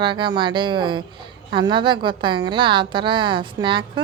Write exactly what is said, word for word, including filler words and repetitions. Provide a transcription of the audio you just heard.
ಮಾಡೇವಿ ಅನ್ನೋದೇ ಗೊತ್ತಾಗಂಗಿಲ್ಲ, ಆ ಥರ ಸ್ನ್ಯಾಕ್.